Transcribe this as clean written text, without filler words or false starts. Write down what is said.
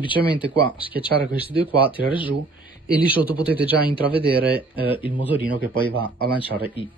Semplicemente qua schiacciare questi due qua, tirare su e lì sotto potete già intravedere il motorino che poi va a lanciare i